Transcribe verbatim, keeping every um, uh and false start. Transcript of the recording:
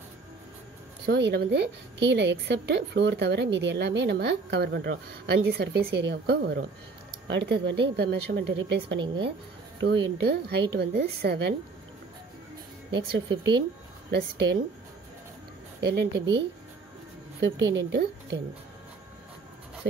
So இதில் வந்து கீழே எக்ஸப்ட் ஃப்ளோர் தவிர மீதி எல்லாமே நம்ம கவர் பண்ணுறோம். அஞ்சு சர்ஃபேஸ் ஏரியாவுக்கும் வரும். அடுத்தது வந்து இப்போ மெஷர்மெண்ட் ரீப்ளேஸ் பண்ணிங்க. Two into height வந்து seven, next fifteen plus ten, L into B fifteen into ten. So.